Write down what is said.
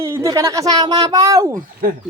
Hindi ka nakasama, Pau!